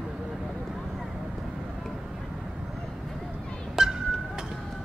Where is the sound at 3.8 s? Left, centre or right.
Centre.